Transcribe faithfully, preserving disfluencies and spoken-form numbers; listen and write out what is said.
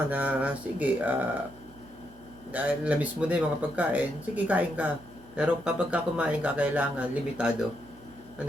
Na sige, ah, dahil lamis mo na yung mga pagkain, sige, kain ka. Pero kapag ka kumain ka, kailangan limitado.